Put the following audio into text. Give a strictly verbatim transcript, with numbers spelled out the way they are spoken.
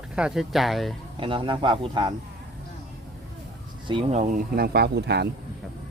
ค่าใช้จ่าย ไอ้เนาะนางฟ้าภูฐาน สีของเรานางฟ้าภูฐาน ครับ